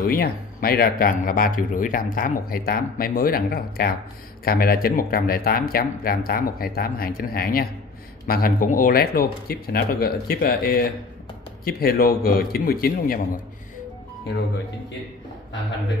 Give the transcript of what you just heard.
Nha. Máy ra trần là 3,5 triệu, RAM 8 128, máy mới đang rất là cao. Camera chính 108 chấm, RAM 8 128, hàng chính hãng nha. Màn hình cũng OLED luôn, chip Snapdragon, chip Helio G99 luôn nha mọi người. Helio G99. Màn hình thì